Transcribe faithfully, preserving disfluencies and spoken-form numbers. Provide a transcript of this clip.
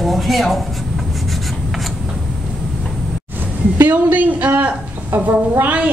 Will help. Building up a variety.